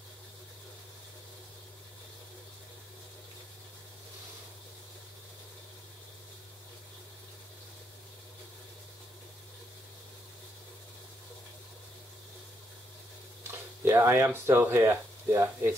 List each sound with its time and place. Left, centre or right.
13.8 s speech: right